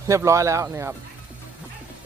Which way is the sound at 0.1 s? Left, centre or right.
Centre.